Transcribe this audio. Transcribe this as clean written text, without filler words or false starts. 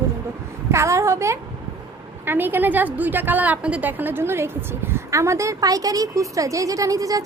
পর্যন্ত। কালার হবে, আমি এখানে জাস্ট দুইটা কালার আপনাদের দেখানোর জন্য রেখেছি। আমাদের পাইকারি খুচরা যে যেটা নিতে চাচ্ছেন।